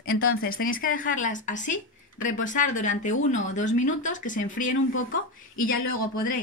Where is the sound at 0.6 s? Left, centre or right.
Left.